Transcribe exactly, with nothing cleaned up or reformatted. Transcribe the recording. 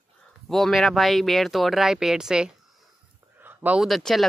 वो मेरा भाई बेर तोड़ रहा है पेड़ से, बहुत अच्छे लग।